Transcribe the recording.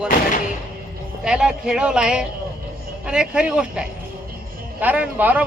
भगवंतांनी त्याला खेळवलं आहे आणि एक खरी गोष्ट आहे, कारण भावराव.